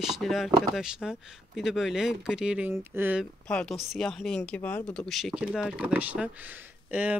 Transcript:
Lira arkadaşlar. Bir de böyle gri renk, pardon siyah rengi var. Bu da bu şekilde arkadaşlar.